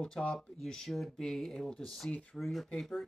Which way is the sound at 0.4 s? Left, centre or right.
Centre.